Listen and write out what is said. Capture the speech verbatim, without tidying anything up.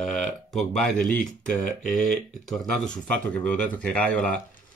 Pogba e De Ligt e tornando sul fatto che avevo detto che Raiola